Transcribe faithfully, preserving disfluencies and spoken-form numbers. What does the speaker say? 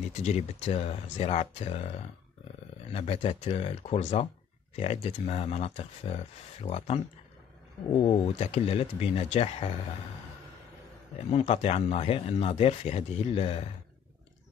تجربة زراعة نباتات الكولزا في عدة مناطق في الوطن، وتكللت بنجاح منقطع النظير في هذه.